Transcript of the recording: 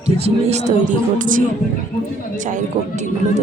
জিনিস তৈরি করছে, চায়ের কপটিগুলো।